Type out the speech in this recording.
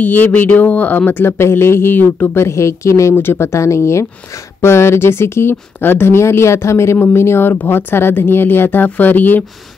ये वीडियो मतलब पहले ही यूट्यूब पर है कि नहीं, मुझे पता नहीं है, पर जैसे कि धनिया लिया था मेरे मम्मी ने और बहुत सारा धनिया लिया था, पर ये।